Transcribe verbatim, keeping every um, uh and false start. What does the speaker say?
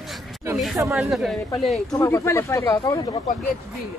Nitamaliza tuende pale kama Turudi pale pale. Kama kutoka kwa gate vile.